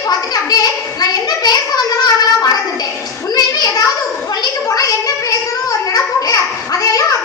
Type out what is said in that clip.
பார்த்துட்டு அப்படியே நான் என்ன பேச வந்தனோ அதெல்லாம் மறந்துட்டேன். உண்மையிலுமே ஏதாவது பள்ளிக்கு போனா என்ன பேசணும் ஒரு நினைப்பு இல்லையா, அதையெல்லாம்.